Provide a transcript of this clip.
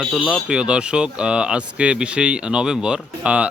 রহমতুল্লাহ। প্রিয় দর্শক, আজকে 20শে নভেম্বর।